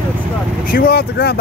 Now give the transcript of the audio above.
She will off the ground.